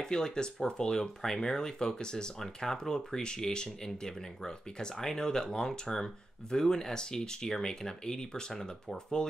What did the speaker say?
I feel like this portfolio primarily focuses on capital appreciation and dividend growth because I know that long term, VOO and SCHD are making up 80% of the portfolio.